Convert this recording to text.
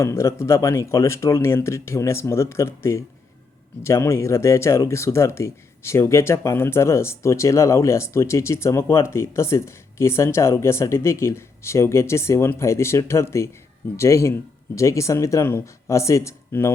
रक्तदाब आणि कोलेस्ट्रॉल नियंत्रित ठेवण्यास मदत करते, ज्यामुळे हृदयाचे आरोग्य सुधारते. शेवग्याच्या पानांचा रस त्वचेला लावल्यास त्वचेची चमक वाढते. तसेच केसांच्या आरोग्यासाठी देखील शेवग्याचे सेवन फायदेशीर ठरते. जय हिंद, जय किसान मित्रांनो. असेच नव.